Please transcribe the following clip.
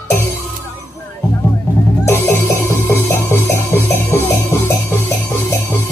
(no speech)